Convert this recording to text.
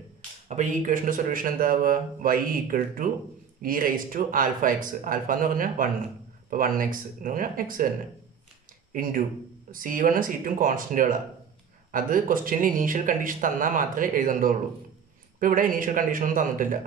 അപ്പോൾ ഈ ഇക്വേഷന്റെ solution എന്താവുക? Y equal to e raise to alpha x. Alpha എന്ന് പറഞ്ഞാൽ 1, അപ്പോൾ 1 എക്സ് എന്ന് പറഞ്ഞാൽ എക്സ് തന്നെ, into c1 c2 കോൺസ്റ്റൻറ്റുകളാണ്. അത് ക്വസ്റ്റ്യനിൽ ഇനീഷ്യൽ കണ്ടീഷൻ തന്നാൽ മാത്രമേ എഴുതേണ്ടതുള്ളൂ. ഇപ്പോൾ ഇവിടെ ഇനീഷ്യൽ കണ്ടീഷനൊന്നും തന്നിട്ടില്ല.